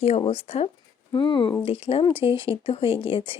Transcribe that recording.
কি অবস্থা। দেখলাম যে সিদ্ধ হয়ে গিয়েছে।